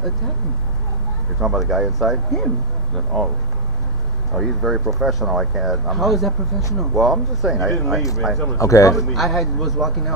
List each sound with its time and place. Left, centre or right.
1.4 s speech: centre
4.3 s speech: centre
8.5 s speech: left
8.9 s speech: centre